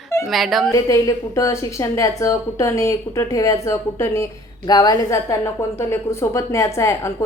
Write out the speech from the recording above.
Madam. ते त्याले कुठं शिक्षण द्यायचं, कुठं नाही, कुठं ठेवायचं, कुठं नाही, गावाला जाताना कोणतं लेकरू सोबत न्यायचं आहे आणि.